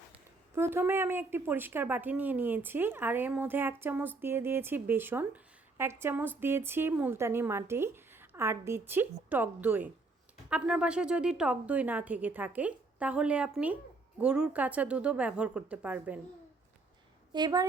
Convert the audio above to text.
প্রথমে আমি একটি পরিষ্কার বাটি নিয়ে নিয়েছি, আর এর মধ্যে 1 চামচ দিয়ে দিয়েছি বেসন, 1 চামচ দিয়েছি মুলতানি মাটি, আর দিচ্ছি টক দই। আপনার বাসায় যদি টক দই না থেকে থাকে তাহলে আপনি গরুর কাঁচা দুধও ব্যবহার করতে পারবেন। এবার